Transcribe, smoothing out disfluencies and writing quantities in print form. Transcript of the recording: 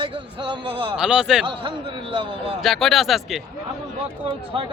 সালাম বাবা। ভালো আছেন? আলহামদুলিল্লাহ বাবা। যা কয়টা আছে আজকে? এখন বর্তমান 6টা।